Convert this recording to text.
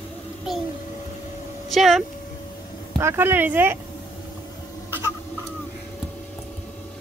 Pink. Jump. What color is it?